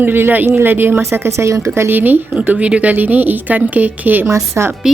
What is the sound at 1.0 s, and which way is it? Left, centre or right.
Speech, right.